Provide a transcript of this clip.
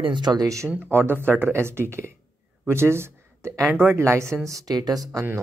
Installation or the Flutter SDK, which is the Android license status unknown.